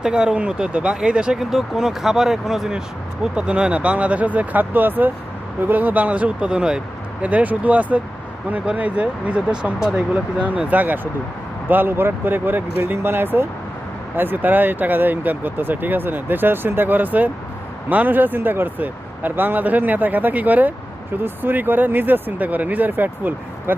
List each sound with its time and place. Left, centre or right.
0.0 s speech: centre; by 23.7 s right